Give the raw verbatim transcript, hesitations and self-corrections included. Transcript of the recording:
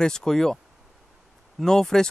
Ofrezco yo. No ofrezco.